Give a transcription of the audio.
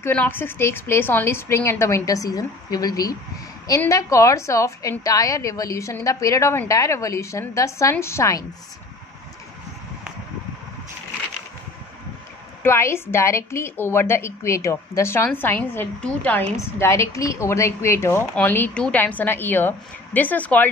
Equinoxes takes place only spring and the winter season. You will read. In the course of entire revolution, in the period of entire revolution, the sun shines twice directly over the equator. The sun shines two times directly over the equator, only two times in a year. This is called